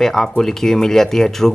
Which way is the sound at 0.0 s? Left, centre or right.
Centre.